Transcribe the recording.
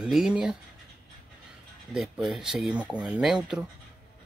Línea. Después seguimos con el neutro.